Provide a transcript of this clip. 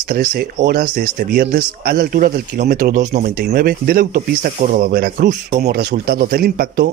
13 horas de este viernes a la altura del kilómetro 299 de la autopista Córdoba-Veracruz. Como resultado del impacto,